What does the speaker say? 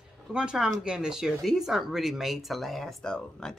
We're going to try them again this year. These aren't really made to last, though. Like,